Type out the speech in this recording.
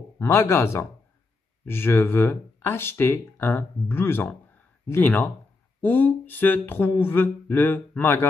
Magasin. Je veux acheter un blouson. Lina, où se trouve le magasin?